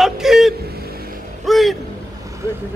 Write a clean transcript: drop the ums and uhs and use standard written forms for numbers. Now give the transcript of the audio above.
Keep. Read.